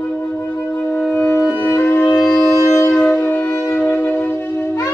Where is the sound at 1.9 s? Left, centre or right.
Left.